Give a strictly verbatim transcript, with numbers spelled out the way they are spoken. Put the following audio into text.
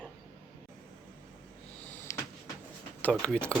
Так, відкрутив.